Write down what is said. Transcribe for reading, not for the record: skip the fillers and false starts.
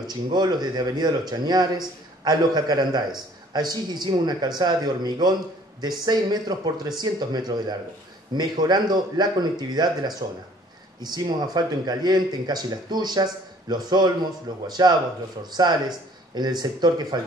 Chingolos, desde Avenida Los Chañares a Los Jacarandáes. Allí hicimos una calzada de hormigón de 6 metros por 300 metros de largo, mejorando la conectividad de la zona. Hicimos asfalto en caliente, en calle Las Tuyas, Los Olmos, Los Guayabos, Los Orzales, en el sector que faltaba.